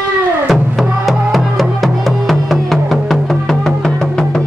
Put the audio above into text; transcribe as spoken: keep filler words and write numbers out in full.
(no speech)